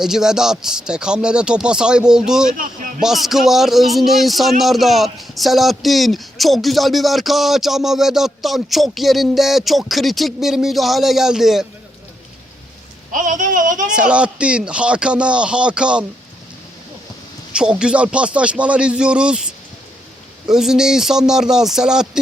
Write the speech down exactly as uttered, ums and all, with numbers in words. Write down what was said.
Eci Vedat tek hamlede topa sahip oldu. Baskı var özünde insanlarda. Selahattin çok güzel bir verkaç ama Vedat'tan çok yerinde, çok kritik bir müdahale geldi. Al adam al adam al. Selahattin Hakan'a, Hakan. Çok güzel paslaşmalar izliyoruz. Özünde insanlardan Selahattin.